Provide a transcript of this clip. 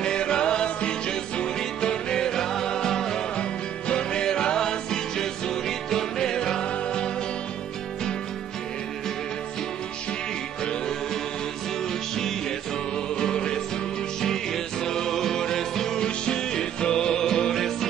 Sì, Gesù ritornerà, tornerà, sì, Gesù ritornerà. Gesù resuscitò, resuscitò, resuscitò.